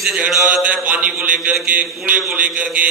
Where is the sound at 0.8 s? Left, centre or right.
Right.